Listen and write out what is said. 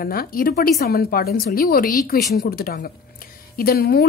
இருபடி சமன்பாடுன்னு சொல்லி ஒரு ஈக்குவேஷன் கொடுத்துட்டாங்க. இதன் மூலம்.